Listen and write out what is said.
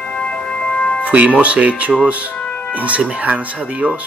Fuimos hechos en semejanza a Dios.